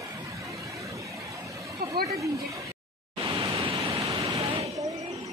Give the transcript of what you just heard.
ఒక ఫోటో దించు.